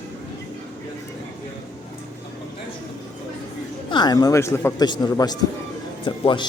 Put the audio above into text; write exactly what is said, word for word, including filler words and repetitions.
А, і ми вийшли фактично вже, бачите, це площа.